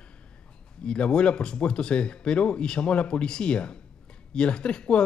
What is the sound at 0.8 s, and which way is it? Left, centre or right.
Speech, centre.